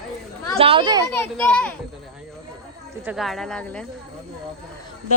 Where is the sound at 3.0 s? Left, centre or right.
Centre.